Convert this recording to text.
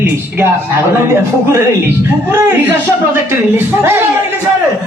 ইলিশ, এটা পুকুরের ইলিশ, পুকুরের ইলিশ? নিজস্ব প্রজেক্টের ইলিশ। ইলিশ আরে।